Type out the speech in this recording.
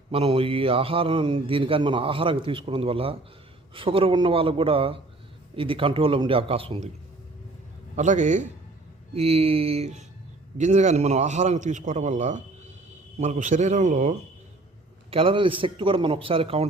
మనం ఈ ఆహారం దీనికని మనం ఆహారంగా తీసుకున్నందువల్ల షుగర్ ఉన్న వాళ్ళకు కూడా ఇది కంట్రోల్లో ఉండే అవకాశం ఉంది. అలాగే ఈ గింజ కానీ మనం ఆహారంగా తీసుకోవడం వల్ల మనకు శరీరంలో క్యాలరీల శక్తి కూడా మనం ఒకసారి కౌంట్.